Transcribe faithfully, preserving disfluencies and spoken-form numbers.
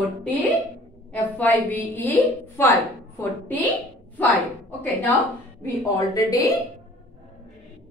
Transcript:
Forty, F I V E five, forty five. Okay, now we already.